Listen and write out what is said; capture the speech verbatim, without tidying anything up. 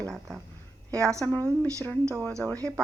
आता हे असं मिळून मिश्रण जवळजवळ हे.